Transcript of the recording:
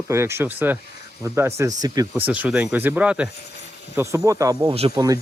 Якщо все вдасться всі підписи швиденько зібрати, то субота або вже понеділок.